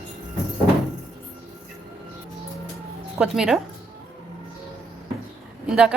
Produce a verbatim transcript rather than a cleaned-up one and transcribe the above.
కొత్తిమీర ఇందాక.